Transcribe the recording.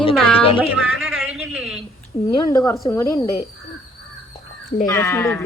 മാങ്ങ കഴിഞ്ഞില്ലേ? ഇനിയുണ്ട്, കുറച്ചും കൂടി ഉണ്ട് ഇല്ലേ? കുറച്ചും കൂടി.